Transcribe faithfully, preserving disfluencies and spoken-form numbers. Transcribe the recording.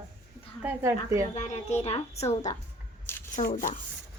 काय काढते? अकरा, बारा, तेरा, चौदा, चौदा.